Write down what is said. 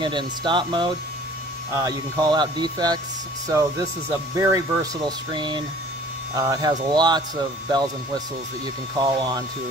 It in stop mode. You can call out defects. So this is a very versatile screen. It has lots of bells and whistles that you can call on to.